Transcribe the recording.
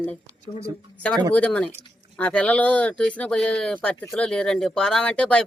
చెమట బూదమ్మని. మా పిల్లలు ట్యూషన్ పోయే పరిస్థితిలో లేరండి. పోదామంటే.